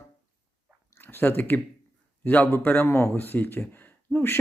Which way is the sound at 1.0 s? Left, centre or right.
Left.